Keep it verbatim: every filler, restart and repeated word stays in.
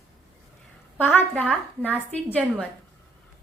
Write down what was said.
पाहत रहा नाशिक जनमत.